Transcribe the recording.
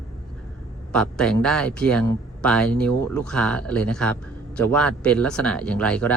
ปรับแต่งได้เพียงปลายนิ้วลูกค้าเลยนะครับ จะวาดเป็นลักษณะอย่างไรก็ได้